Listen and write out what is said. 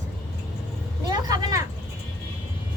নীরব খাবে না।